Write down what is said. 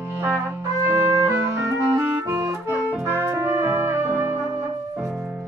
(no speech)